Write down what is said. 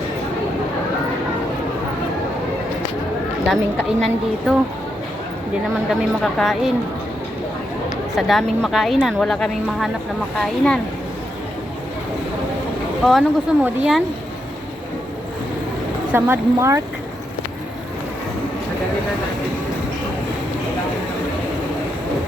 Daming kainan dito. Hindi naman kami makakain. Sa daming makainan, wala kaming mahanap na makainan. O, anong gusto mo diyan? Sa Mad Mark. Sandali na natin.